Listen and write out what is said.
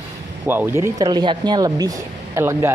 Wow, jadi terlihatnya lebih elegan.